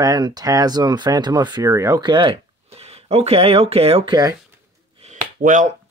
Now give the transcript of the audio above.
Phantasm, Phantom of Fury. Okay. Okay. Well,